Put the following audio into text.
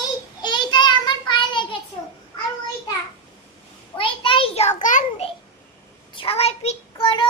এইটাই আমার পায়ে লেগেছে, আর ওইটাই জগান। সবাই পিট করো।